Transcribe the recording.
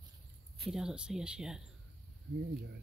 He doesn't see us yet. Yeah, he does.